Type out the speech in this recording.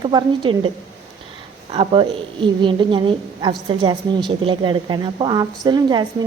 പറഞ്ഞിട്ടുണ്ട്. അപ്പോൾ ഈ വീണ്ടും ഞാൻ അഫ്സൽ ജാസ്മിൻ വിഷയത്തിലേക്ക് കിടക്കുകയാണ്. അപ്പോൾ അഫ്സലും ജാസ്മിനും.